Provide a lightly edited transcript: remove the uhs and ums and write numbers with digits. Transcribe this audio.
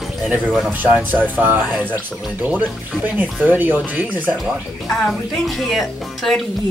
And everyone I've shown so far has absolutely adored it. You've been here 30 odd years, is that right? We've been here 30 years.